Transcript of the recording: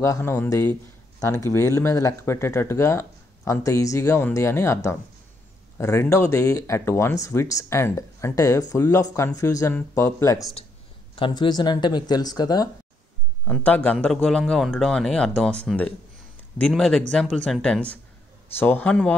అవగాహన ఉంది, తనకి వేళ్ళ మీద లెక్క పెట్టేటట్టుగా అంత ఈజీగా ఉంది అని అర్థం. రెండవది అట్ వన్స్ విట్స్ ఎండ్ అంటే full of confusion, perplexed. Confusion అంటే మీకు తెలుసు కదా, అంతా గందరగోళంగా ఉండడం అని అర్థం వస్తుంది. దీని మీద ఎగ్జాంపుల్ సెంటెన్స్, సోహన్.